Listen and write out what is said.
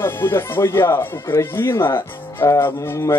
Нас буде своя Україна.